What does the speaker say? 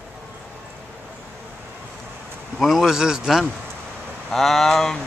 When was this done?